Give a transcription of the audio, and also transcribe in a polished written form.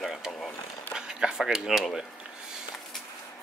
Espera que me pongo gafa que si no lo veo.